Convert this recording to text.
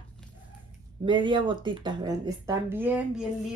Media botita, vean, están bien, bien libres.